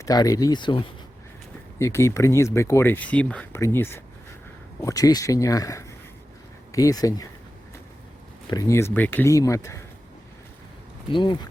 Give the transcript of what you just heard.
Гектари лісу, який приніс би користь всім, приніс очищення, кисень, приніс би клімат. Ну,